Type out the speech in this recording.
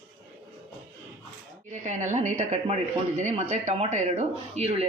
ಹೀರೆಕಾಯಿನೆಲ್ಲ ನೀಟಾಗಿ ಕಟ್ ಮಾಡಿ ಇಟ್ಕೊಂಡಿದ್ದೀನಿ. ಮತ್ತು ಟೊಮೊಟೊ 2, ಈರುಳ್ಳಿ.